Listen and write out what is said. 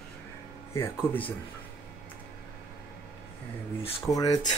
Yeah, Cubism. We score it.